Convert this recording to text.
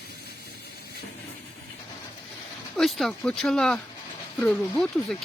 Ось так почала про роботу.